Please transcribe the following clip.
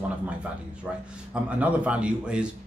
One of my values, right? Another value is